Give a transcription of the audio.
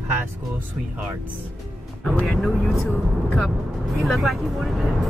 High school sweethearts. We are a new YouTube couple. He looked like he wanted to.